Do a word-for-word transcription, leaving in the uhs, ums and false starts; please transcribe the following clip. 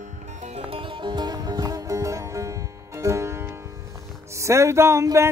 Sevdam ben.